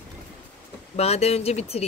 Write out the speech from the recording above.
Bade önce bitiriyor.